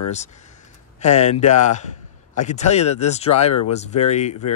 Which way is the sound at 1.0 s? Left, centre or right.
Centre.